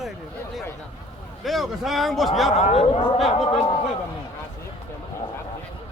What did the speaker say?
เร็วก็สร้างบ่เสียดอกแค่บ่เป็นค่อยบังนี่